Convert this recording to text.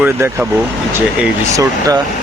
করে দেখাবো যে এই রিসোর্টটা।